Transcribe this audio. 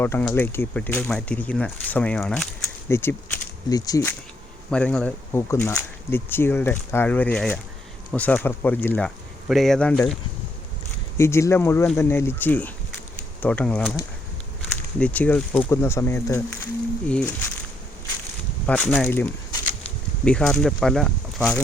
തോട്ടങ്ങളിലേക്ക് പെട്ടികൾ മാറ്റിയിരിക്കുന്ന സമയമാണ്. ലിച്ചി മരങ്ങൾ പൂക്കുന്ന ലിച്ചികളുടെ താഴ്വരയായ മുസാഫർപൂർ ജില്ല. ഇവിടെ ഏതാണ്ട് ഈ ജില്ല മുഴുവൻ തന്നെ ലിച്ചി തോട്ടങ്ങളാണ്. ലിച്ചികൾ പൂക്കുന്ന സമയത്ത് ഈ പാറ്റ്നയിലും ബീഹാറിന്റെ പല ഭാഗ.